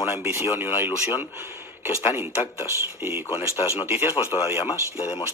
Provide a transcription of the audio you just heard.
Una ambición y una ilusión que están intactas y con estas noticias pues todavía más de demostrar.